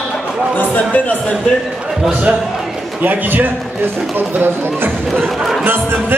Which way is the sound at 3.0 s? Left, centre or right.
Right.